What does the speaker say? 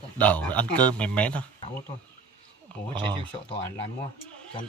Đẩu ăn cơm mé mé thôi. Ủa, chế chịu sợ toàn lại mua.